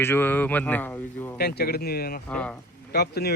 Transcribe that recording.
मधने. हा, विजू. त्यांच्याकडे नियोजन असतं. हा. टॉपचं नियोजन.